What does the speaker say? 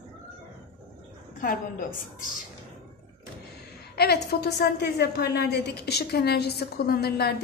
Karbondioksittir. Evet, fotosentez yaparlar dedik. Işık enerjisi kullanırlar.